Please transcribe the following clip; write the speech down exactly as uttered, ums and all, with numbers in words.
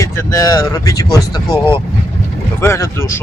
Не робіть якогось такого вигляду, що.